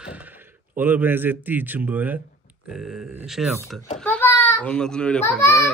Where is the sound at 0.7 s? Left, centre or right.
Right.